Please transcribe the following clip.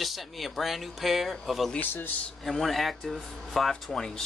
Just sent me a brand new pair of Alesis M1 Active 520s.